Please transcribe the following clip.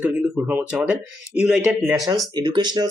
কিন্তু full form হচ্ছে আমাদের United Nations Educational